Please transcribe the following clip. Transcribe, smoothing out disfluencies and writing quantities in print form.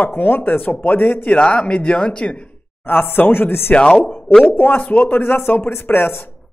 Conta só pode retirar mediante ação judicial ou com a sua autorização por expressa.